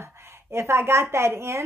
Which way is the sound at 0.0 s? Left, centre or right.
Right.